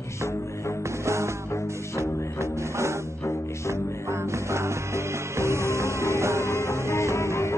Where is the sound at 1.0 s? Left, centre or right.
Right.